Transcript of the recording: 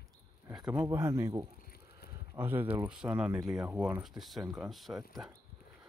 Ehkä mä oon vähän niinku asetellut sanani liian huonosti sen kanssa, että.